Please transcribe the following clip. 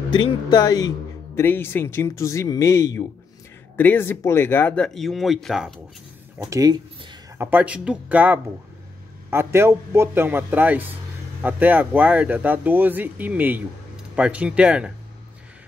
33 centímetros e meio, 13 polegadas e 1 oitavo, ok? A parte do cabo até o botão atrás, até a guarda, dá 12,5, parte interna.